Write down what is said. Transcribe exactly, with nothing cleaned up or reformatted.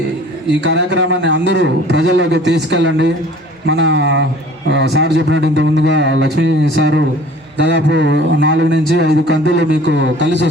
ఈ కార్యక్రమాన్ని అందరూ ప్రజల్లోకి తీసుకెళ్ళండి. మన ఆ, సార్ చెప్పినట్టు ఇంత ముందుగా లక్ష్మీ సారు దాదాపు నాలుగు నుంచి ఐదు కంతులు మీకు కలిసి.